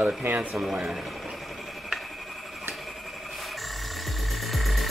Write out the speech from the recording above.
Another pan somewhere.